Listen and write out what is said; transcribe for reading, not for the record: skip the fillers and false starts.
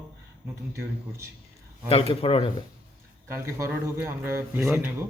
নতুন তৈরি করছি। কালকে ফরওয়ার্ড হবে? কালকে ফরওয়ার্ড হবে, আমরা পিসি নেব।